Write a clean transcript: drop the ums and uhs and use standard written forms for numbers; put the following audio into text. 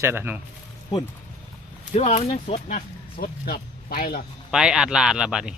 ใช่ละหนู พุ่น ถือว่ามันยังสดนะ สดกับไปละ ไปอาดลาดละบัดนี้